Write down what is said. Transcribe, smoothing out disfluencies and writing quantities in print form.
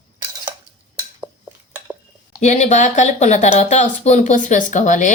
ఇవన్నీ బాగా కలుపుకున్న తర్వాత ఒక స్పూన్ పసుపు వేసుకోవాలి.